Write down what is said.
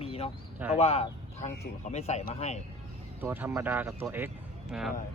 มีเนาะ ใช่ เพราะว่าทางศูนย์เขาไม่ใส่มาให้ ตัวธรรมดากับตัว X นะครับ ใช่